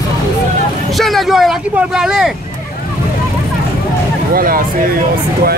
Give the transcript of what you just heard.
Jan nèg yo ye la, ki bò l prale? Vwala, se yon sitwayen.